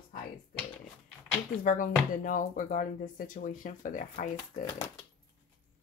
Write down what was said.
Highest good. What does Virgo need to know regarding this situation for their highest good?